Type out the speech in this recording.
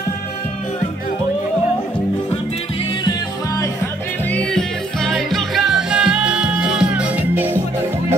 А ти віри знай, а ти віри знай, кохана.